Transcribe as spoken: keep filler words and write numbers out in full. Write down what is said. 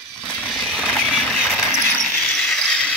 (no speech)